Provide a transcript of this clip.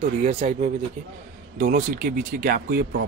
तो rear side में भी देखिए दोनों सीट के बीच के गैप को ये प्रॉपर।